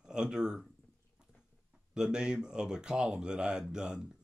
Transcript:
under the name of a column that I had done.